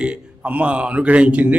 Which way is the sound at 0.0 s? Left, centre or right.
Centre.